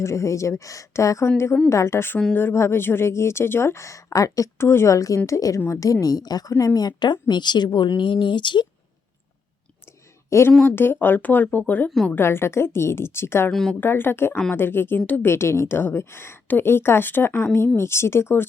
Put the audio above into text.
ঝরে হয়ে যাবে। তো এখন দেখুন ডালটা সুন্দরভাবে ঝরে গিয়েছে জল, আর একটুও জল কিন্তু এর মধ্যে নেই। এখন আমি একটা মিক্সির বোল নিয়ে নিয়েছি, এর মধ্যে অল্প অল্প করে মুগ ডালটাকে দিয়ে দিচ্ছি, কারণ মুগ ডালটাকে আমাদেরকে কিন্তু বেটে নিতে হবে। তো এই কাজটা আমি মিক্সিতে করছি।